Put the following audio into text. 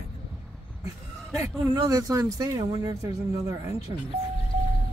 I don't know. That's what I'm saying. I wonder if there's another entrance.